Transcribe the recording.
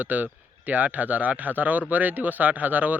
होतं ते 8,000, 8,000वर बरेच दिवस 8,000वर.